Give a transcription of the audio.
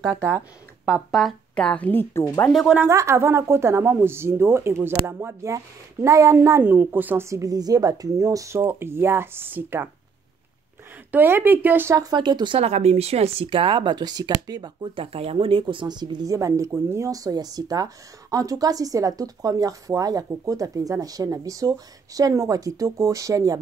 Kaka Papa Carlito. Bandeko na nga, avant nakota na mwa mozindo, ekozala mwa bien naya nanu kosensibiliser bato nyonso ya sika. Toyebi ke chaque fois ke tosalaka baémission ya sika, bato ya sika mpe bakotaka. Yango naye kosensibiliser bandeko nyonso ya sika. En tout cas, si c'est la toute première fois ya kokota mpenza na chaîne na biso, chaîne moko ya kitoko, chaîne ya.